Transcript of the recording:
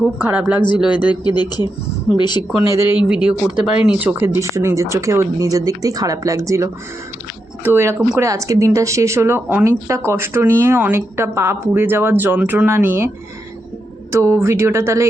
খুব খারাপ লাগছিল এদেরকে দেখে। বেশিক্ষণ এদের এই ভিডিও করতে পারিনি, চোখের দৃশ্য নিজের চোখে ও নিজের দেখতেই খারাপ লাগছিল। তো এরকম করে আজকের দিনটা শেষ হলো, অনেকটা কষ্ট নিয়ে, অনেকটা পা পুড়ে যাওয়ার যন্ত্রণা নিয়ে। তো ভিডিওটা তাহলে।